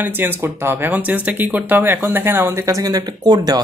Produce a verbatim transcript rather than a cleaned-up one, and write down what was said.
Change করতে হবে। এখন চেঞ্জটা কি করতে হবে, এখন দেখেন আমাদের কাছে কিন্তু একটা কোড দেওয়া।